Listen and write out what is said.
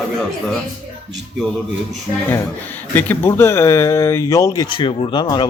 Biraz daha ciddi olur diye düşünüyorum. Evet. Peki burada yol geçiyor buradan araba.